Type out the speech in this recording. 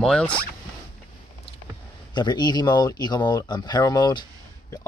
Miles. You have your EV mode, eco mode and power mode. Your